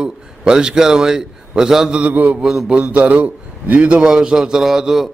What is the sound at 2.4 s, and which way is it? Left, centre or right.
Speech, centre.